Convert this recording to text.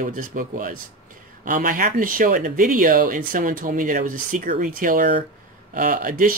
What this book was. I happened to show it in a video, and someone told me that it was a secret retailer edition.